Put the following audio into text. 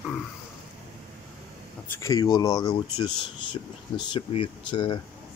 That's Keo Lager, which is the Cypriot.